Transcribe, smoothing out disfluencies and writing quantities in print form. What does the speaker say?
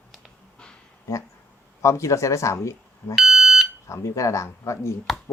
เนี่ย พอเมื่อกี้เราเซตไว้3วิเห็นไหม3วิก็จะดังก็ยิง